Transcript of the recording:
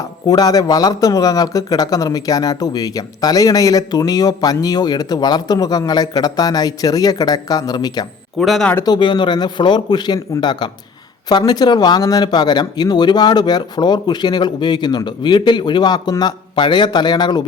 കൂടാതെ വളർത്തുമൃഗങ്ങൾക്ക് കിടക്ക നിർമ്മിക്കാനായിട്ട് ഉപയോഗിക്കാം. തലയിണയിലെ തുണിയോ പഞ്ഞിയോ എടുത്ത് വളർത്തുമൃഗങ്ങളെ കിടത്താനായി ചെറിയ കിടക്ക നിർമ്മിക്കാം. കൂടാതെ അടുത്ത ഉപയോഗം എന്ന് പറയുന്നത് ഫ്ലോർ കുഷ്യൻ ഉണ്ടാക്കാം. ഫർണിച്ചറുകൾ വാങ്ങുന്നതിന് പകരം ഇന്ന് ഒരുപാട് പേർ ഫ്ലോർ കുഷ്യനുകൾ ഉപയോഗിക്കുന്നുണ്ട്. വീട്ടിൽ ഒഴിവാക്കുന്ന പഴയ തലയണകൾ.